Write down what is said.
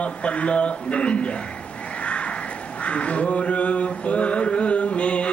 پنا 52۔ گر۔